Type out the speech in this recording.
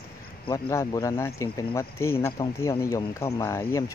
วัดราชบูรณะจึงเป็นวัดที่นักท่องเที่ยวนิยมเข้ามาเยี่ยมช